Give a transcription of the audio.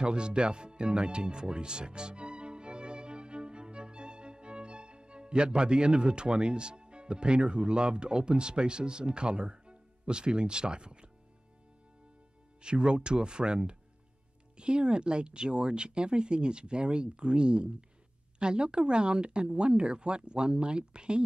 His death in 1946. Yet by the end of the 20s, the painter who loved open spaces and color was feeling stifled. She wrote to a friend, "Here at Lake George, everything is very green. I look around and wonder what one might paint.